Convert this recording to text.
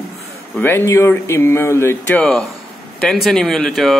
When your emulator, Tencent emulator